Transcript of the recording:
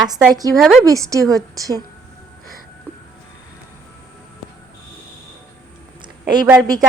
রাস্তায় কিভাবে বৃষ্টি হচ্ছে। এইবার বিকাল।